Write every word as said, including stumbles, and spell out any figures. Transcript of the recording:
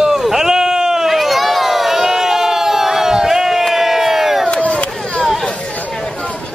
Hello.